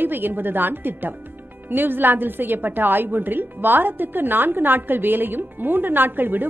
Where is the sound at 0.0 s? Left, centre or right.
Right.